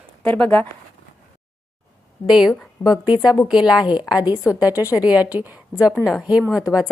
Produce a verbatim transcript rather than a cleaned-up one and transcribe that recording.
तर बघा, देव भक्तीचा भुकेला आहे. आधी स्वतःच्या शरीराची जपणं हे महत्त्वाचं.